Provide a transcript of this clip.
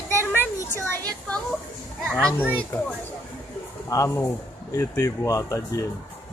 Спайдермен и Человек-паук одно и то же. А ну, и ты, Влад, одень.